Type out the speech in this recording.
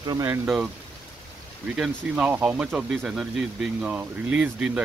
And we can see now how much of this energy is being released in the